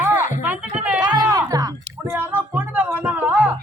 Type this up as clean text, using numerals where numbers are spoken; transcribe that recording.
வந்துட்டுமே. உன்னை யாருன்னா பொண்ணு பார்க்க வந்தாங்களா?